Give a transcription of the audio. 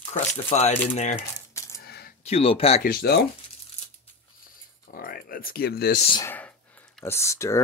Crustified in there. Cute little package though. All right, let's give this a stir.